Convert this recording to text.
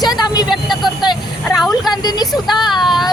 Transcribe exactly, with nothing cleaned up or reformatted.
आम्ही व्यक्त करतोय. राहुल गांधींनी सुद्धा.